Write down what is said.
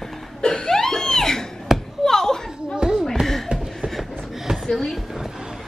Whoa. Silly.